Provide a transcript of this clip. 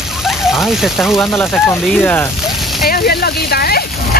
Ay, se está jugando a las escondidas. Ella es bien loquita, ¿eh?